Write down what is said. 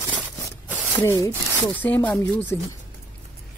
Great. So same I'm using.